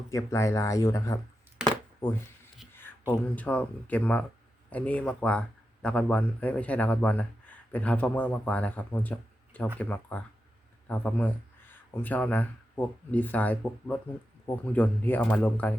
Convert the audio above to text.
เก็บลายๆอยู่นะครับ อุ้ย ผมชอบเก็บมาไอ้นี่มากกว่าดราก้อนบอลเอ้ยไม่ใช่ดราก้อนบอลนะ เป็นทรานส์ฟอร์เมอร์มากกว่านะครับผมชอบเก็บมากกว่า ทรานส์ฟอร์เมอร์ ผมชอบนะ พวกดีไซน์พวกรถพวกหุ่นยนต์ที่เอามารวมกัน